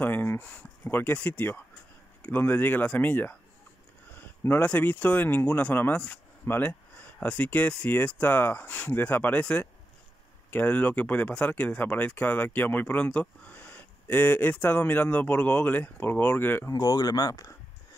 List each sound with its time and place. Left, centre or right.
0.0 s speech: left
4.6 s speech: centre
16.7 s speech: left